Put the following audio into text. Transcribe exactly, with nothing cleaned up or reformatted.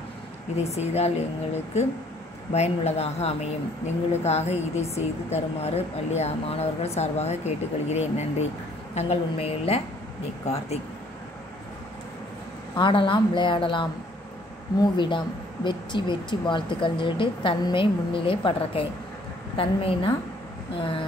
இதை செய்தால் எங்களுக்கு பயனுள்ளதாக அமையும். எங்களுக்காக இதை செய்து தருமாறு பள்ளி மாணவர்கள் சார்பாக கேட்டுக்கொள்கிறேன். நன்றி. தங்கள் உண்மையுள்ள வி கார்த்திக். ஆடலாம் விளையாடலாம் மூவிடம் வெற்றி வெற்றி வாழ்த்துக்கள்னு சொல்லிட்டு தன்மை முன்னிலை படற்கை. தன்மைனா.